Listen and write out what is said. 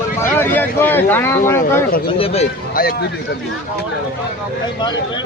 સંજયભાઈ, આ એક બીજું કરી.